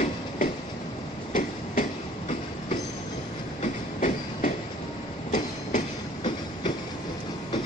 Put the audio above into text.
(no speech)